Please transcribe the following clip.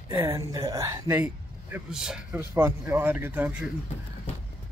And Nate. It was fun. We all had a good time shooting.